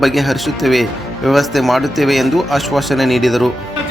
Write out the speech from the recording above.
ಬಗೆಹರಿಸುತ್ತೇವೆ, ವ್ಯವಸ್ಥೆ ಮಾಡುತ್ತೇವೆ ಎಂದು ಆಶ್ವಾಸನೆ ನೀಡಿದರು.